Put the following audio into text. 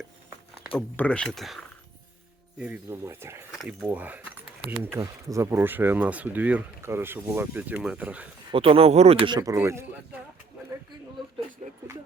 Оббрешете і рідну матір, і Бога. Жінка запрошує нас у двір, каже, що була в 5 метрах. Ото на огороді, що прилетіло. Кинула, да. Мене кинуло хтось на куди.